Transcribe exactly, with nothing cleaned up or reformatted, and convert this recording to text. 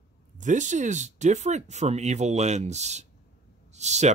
This is different from Evil-Lyn's scepter.